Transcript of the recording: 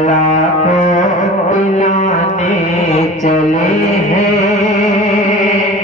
को पिलाने चले हैं।